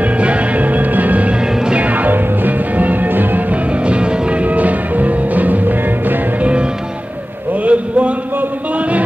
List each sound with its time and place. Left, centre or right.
0.0 s music: right
1.6 s music: right
1.9 s music: right
3.8 s music: right
7.6 s a sound: right
8.4 s music: right